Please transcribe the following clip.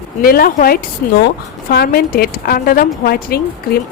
Nella white snow fermented underarm whitening cream.